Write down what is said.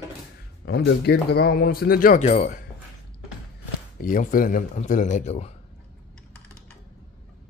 I'm just getting because I don't want them sitting in the junkyard. Yeah, I'm feeling them. I'm feeling that though.